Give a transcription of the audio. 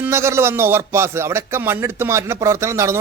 നഗറിൽ വന്ന ഓവർപാസ്, അവിടെയൊക്കെ മണ്ണെടുത്ത് മാറ്റുന്ന പ്രവർത്തനം നടന്നു.